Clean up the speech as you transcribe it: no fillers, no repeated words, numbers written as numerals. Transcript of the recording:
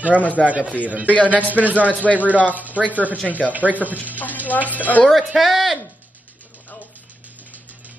We're almost back up to even. Here we go. Next spin is on its way, Rudolph. Break for a pachinko. Break for pachinko. I lost Or a 10!